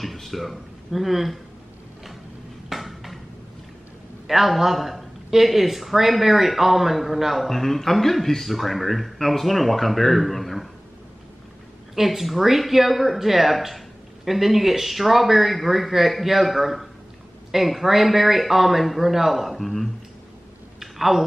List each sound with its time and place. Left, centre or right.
0.0 s speech: centre
2.7 s dishes: centre
4.3 s speech: centre
11.9 s speech: centre
20.8 s a sound: centre